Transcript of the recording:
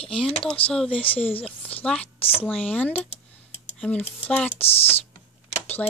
And also this is Flats Land. I mean Flats Play.